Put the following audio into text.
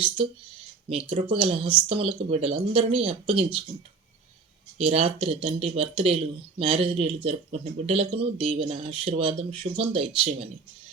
మీ కృపగల హస్తములకు బిడ్డలందరినీ అప్పగించుకుంటూ ఈ రాత్రి తండ్రి బర్త్డేలు, మ్యారేజ్ డేలు జరుపుకుంటున్న బిడ్డలకును దీవెన, ఆశీర్వాదం, శుభం దయచేయమని.